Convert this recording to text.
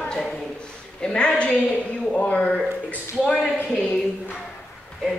Technique. Imagine you are exploring a cave and